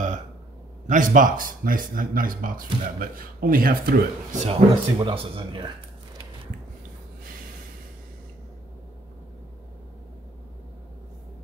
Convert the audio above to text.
Nice box, nice box for that, but only half through it. So let's see what else is in here.